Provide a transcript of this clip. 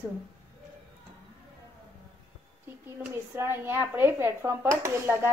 ચીક્કીનું મિશ્રણ અહીંયા આપણે પ્લેટફોર્મ પર તેલ લગાવી.